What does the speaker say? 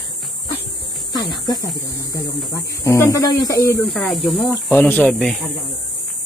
Ay, talaga, sabi daw ng dalawang babae. Kanta daw yun sa iyo doon sa radyo mo. Ano sabi? Sabi daw,